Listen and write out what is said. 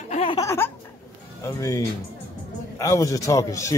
I mean, I was just talking shit.